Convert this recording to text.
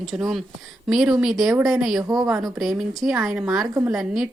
మీరు మీ దేవుడైన యెహోవాను ప్రేమించి ఆయన మార్గములన్నిటిలో.